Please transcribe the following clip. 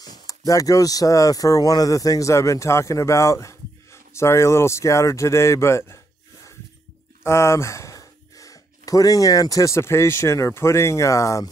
That goes for one of the things I've been talking about. Sorry, a little scattered today, but putting anticipation or putting